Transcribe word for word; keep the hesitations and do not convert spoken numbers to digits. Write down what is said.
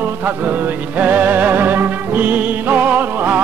づいて実る。